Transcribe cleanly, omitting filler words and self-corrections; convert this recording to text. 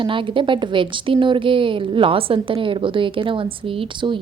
ಚೆನ್ನಾಗಿದೆ. But veg ತಿನ್ನೋರಿಗೆ loss ಅಂತಲೇ ಹೇಳ್ಬೋದು, ಏಕೆಂದರೆ ಒಂದು ಸ್ವೀಟ್ಸು.